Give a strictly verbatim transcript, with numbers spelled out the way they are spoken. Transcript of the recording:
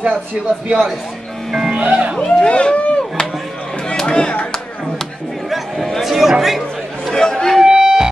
Out to, let's be honest. T O B.